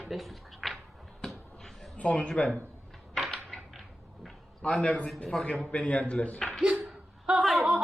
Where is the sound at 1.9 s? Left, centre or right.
Left.